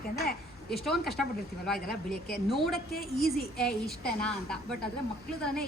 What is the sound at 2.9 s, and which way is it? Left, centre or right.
Speech, left.